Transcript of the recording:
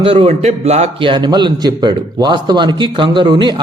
కంగరు అంటే black animal అని చెప్పాడు. వాస్తవానికి కంగరూని